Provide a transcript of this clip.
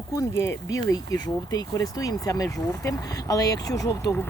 Кун є білий і жовтий, користуємося ми жовтим, але якщо жовтого